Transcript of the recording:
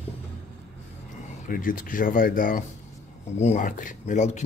Acredito que já vai dar algum lacre. Melhor do que